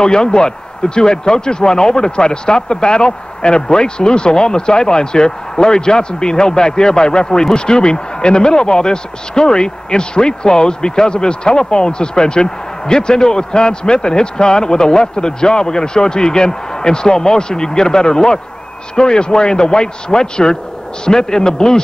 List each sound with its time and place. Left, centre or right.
0.0 s speech: left